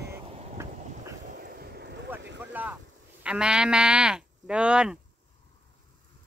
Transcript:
ลุงอ้วนเป็นคนลอก อ่ะ มา มา เดิน